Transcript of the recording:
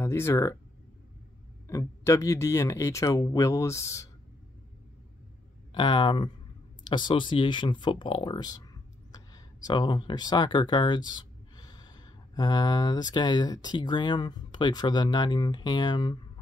These are WD and H.O. Willis Association footballers. So they're soccer cards. This guy, T. Graham, played for the Nottingham.